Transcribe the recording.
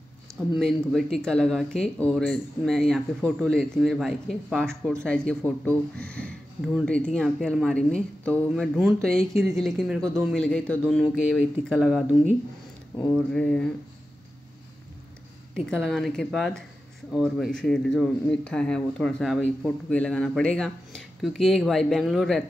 अब मैं इनको भाई टीका लगा के, और मैं यहाँ पे फ़ोटो ले रही थी मेरे भाई के, पासपोर्ट साइज़ के फ़ोटो ढूंढ रही थी यहाँ पे अलमारी में। तो मैं ढूंढ तो एक ही रही थी, लेकिन मेरे को दो मिल गई, तो दोनों के वही टीका लगा दूँगी। और टीका लगाने के बाद और भाई फिर जो मीठा है वो थोड़ा सा भाई फ़ोटो पे लगाना पड़ेगा, क्योंकि एक भाई बेंगलोर रहता।